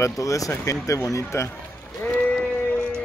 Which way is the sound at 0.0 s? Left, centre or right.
Left.